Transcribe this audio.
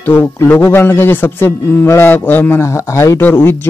तो लोगो बनाने के लिए सबसे बड़ा माने हाइट और विड्थ।